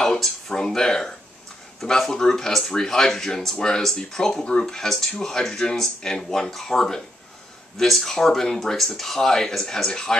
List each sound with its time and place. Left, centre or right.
0.0 s speech: centre
9.8 s speech: centre